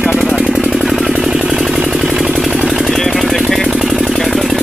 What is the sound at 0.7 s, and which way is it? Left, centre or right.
Vehicle, centre.